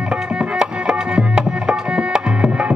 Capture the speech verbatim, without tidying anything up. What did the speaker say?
(no speech)